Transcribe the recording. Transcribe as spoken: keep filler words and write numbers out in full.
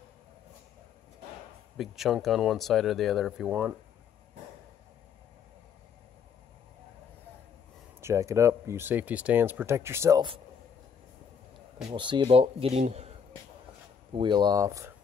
Big chunk on one side or the other if you want. Jack it up, use safety stands, protect yourself. And we'll see about getting the wheel off.